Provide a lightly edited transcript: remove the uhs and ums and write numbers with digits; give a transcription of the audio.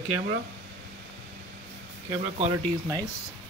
Camera quality is nice.